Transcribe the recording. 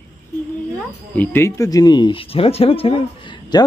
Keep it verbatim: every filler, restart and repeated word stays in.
এইটাই তো জিনিস। ছেড়ে ছেড়ে ছেড়ে যাও।